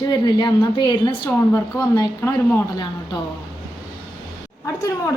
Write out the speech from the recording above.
വരുന്നില്ല. എന്നാൽ പേരിന് സ്റ്റോൺ വർക്ക് വന്നേക്കണ ഒരു മോഡലാണ് കേട്ടോ. അടുത്തൊരു മോഡൽ.